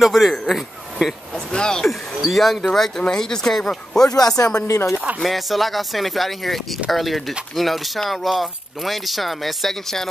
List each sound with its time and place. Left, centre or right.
0.0 s speech: centre
1.5 s speech: centre
1.9 s speech: centre
4.6 s speech: left
5.2 s speech: centre